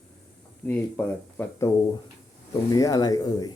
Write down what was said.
นี่เปิดประตู ตรงนี้อะไรเอ่ย